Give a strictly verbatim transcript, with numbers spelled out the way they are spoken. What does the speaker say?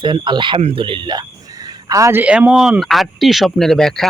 আলহামদুলিল্লাহ। আজ এমন আটটি স্বপ্নের ব্যাখ্যা।